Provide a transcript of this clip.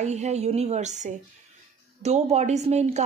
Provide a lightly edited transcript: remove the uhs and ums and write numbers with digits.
है यूनिवर्स से। दो बॉडीज में इनका।